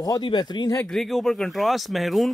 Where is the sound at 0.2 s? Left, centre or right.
Left.